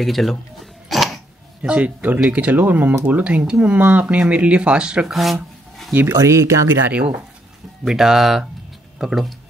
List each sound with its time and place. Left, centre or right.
0.0 s speech: centre
0.8 s a sound: centre
1.6 s speech: right
5.1 s a sound: centre
6.0 s speech: right
7.8 s speech: centre